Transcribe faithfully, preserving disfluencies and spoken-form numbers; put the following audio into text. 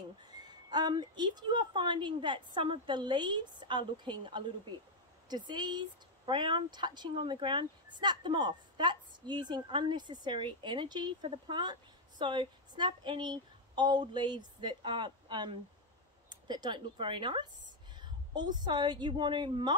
Um, if you are finding that some of the leaves are looking a little bit diseased, brown, touching on the ground, snap them off. That's using unnecessary energy for the plant. So snap any old leaves that are um, that don't look very nice. Also, you want to mulch.